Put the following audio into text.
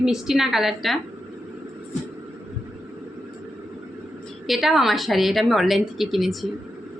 মিষ্টি না কালারটা? এটাও আমার শাড়ি, এটা আমি অনলাইন থেকে কিনেছি।